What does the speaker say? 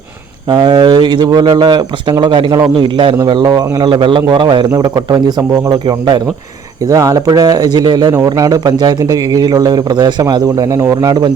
ഇതുപോലുള്ള പ്രശ്നങ്ങളോ കാര്യങ്ങളോ ഒന്നും ഇല്ലായിരുന്നു. വെള്ളമോ അങ്ങനെയുള്ള വെള്ളം കുറവായിരുന്നു. ഇവിടെ കൊട്ടവഞ്ചി സംഭവങ്ങളൊക്കെ ഉണ്ടായിരുന്നു. ഇത് ആലപ്പുഴ ജില്ലയിലെ നൂറനാട് പഞ്ചായത്തിന്റെ കീഴിലുള്ള ഒരു പ്രദേശമായതുകൊണ്ട് തന്നെ നൂറനാട്.